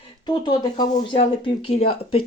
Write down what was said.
Тут одекаво взяли пів кіля.